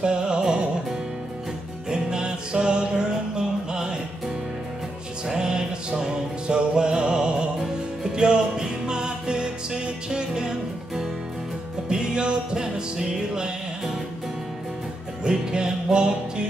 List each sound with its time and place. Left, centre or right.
0.0 s music: right
1.9 s music: centre
5.3 s music: centre
11.9 s music: right
15.2 s music: right